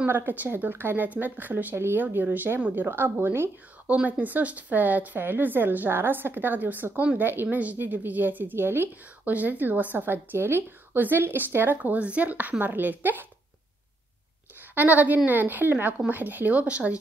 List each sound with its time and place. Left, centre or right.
0.1 s speech: right
1.8 s speech: right
2.0 s speech: right
3.8 s speech: right
9.3 s speech: right
11.8 s speech: right
14.8 s speech: right